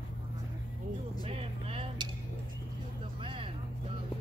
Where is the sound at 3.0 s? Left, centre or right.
Right.